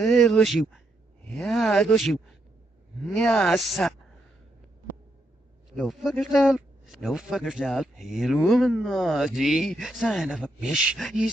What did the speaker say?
Son of a bitch.